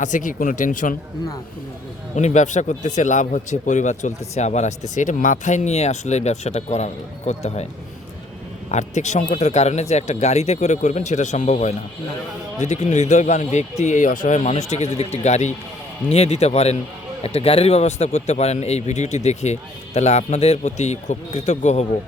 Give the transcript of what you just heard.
আছে কি কোনো টেনশন? না, কোনো। উনি ব্যবসা করতেছে, লাভ হচ্ছে, পরিবার চলতেছে, আবার আসতেছে, এটা মাথায় নিয়ে আসলে ব্যবসাটা করতে হয়। আর্থিক সংকটের কারণে যে একটা গাড়িতে করে করবেন সেটা সম্ভব হয় না। যদি কোনো হৃদয়বান ব্যক্তি এই অসহায় মানুষটিকে যদি একটি গাড়ি নিয়ে দিতে পারেন, একটা গাড়ির ব্যবস্থা করতে পারেন এই ভিডিওটি দেখে, তাহলে আপনাদের প্রতি খুব কৃতজ্ঞ হব।